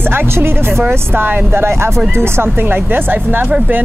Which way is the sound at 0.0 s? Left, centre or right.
Right.